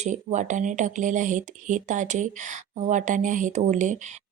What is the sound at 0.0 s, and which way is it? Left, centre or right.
Speech, right.